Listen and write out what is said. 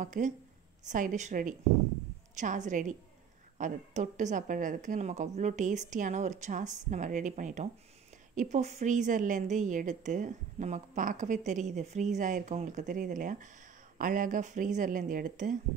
நமக்கு side dish ready, sauce ready. அதை தொட்டு சாப்பிட்றதுக்கு நமக்கு அவ்வளோ டேஸ்டியான ஒரு சாஸ் நம்ம ரெடி பண்ணிட்டோம். இப்போது ஃப்ரீசர்லேருந்து எடுத்து நமக்கு பார்க்கவே தெரியுது, ஃப்ரீஸ் ஆகிருக்கு, உங்களுக்கு தெரியுது இல்லையா? அழகாக ஃப்ரீசர்லேருந்து எடுத்து.